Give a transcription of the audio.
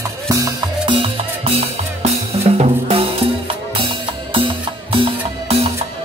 (no speech)